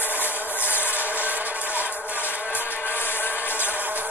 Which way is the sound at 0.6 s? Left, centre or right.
Left.